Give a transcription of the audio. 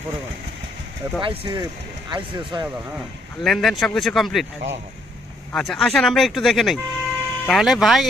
পাইছি, আইছে 6000। হ্যাঁ, লেনদেন সবকিছু কমপ্লিট। আচ্ছা আসেন আমরা একটু দেখে নেই তাহলে ভাই।